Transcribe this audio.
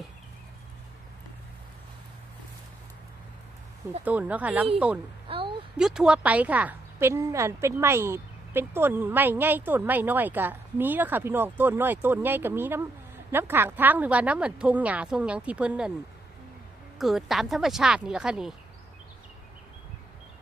นี่ต้นเนาะค่ะลำต้น เอา อยุทั่วไปค่ะ เป็นไม้เป็นต้นไม้ใหญ่ต้นไม้น้อยก็มีแล้วค่ะพี่น้องต้นน้อยต้นใหญ่ก็มีน้ำข้างทางหรือว่าน้ำมันทงหญ้าทงหยังที่เพิ่นนั่นเกิดตามธรรมชาตินี่แหละค่ะนี่